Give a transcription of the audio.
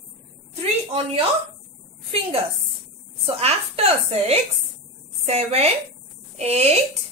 3 on your fingers. So after 6, 7, 8,